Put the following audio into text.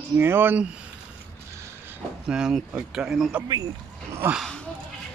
Ngayon ng pagkain ng kambing.